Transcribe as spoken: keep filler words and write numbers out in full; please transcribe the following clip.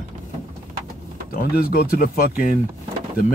Don't just go to the fucking